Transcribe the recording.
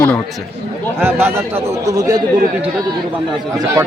মনে হচ্ছে? হ্যাঁ, বাজারটা তো উত্তরবঙ্গে গরু কিনছি, তো গরু বান্ধা আছে। আচ্ছা।